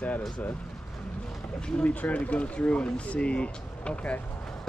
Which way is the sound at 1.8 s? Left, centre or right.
Left.